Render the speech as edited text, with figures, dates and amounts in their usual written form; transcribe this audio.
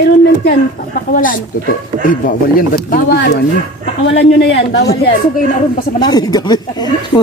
Meron man dyan, pakawalan. Totoo. Ay, bawal yan. Ba't Bawal. ginabidyohan niyo? Pakawalan nyo na yan, bawal yan. Sugay na ron basta manami. Gabi.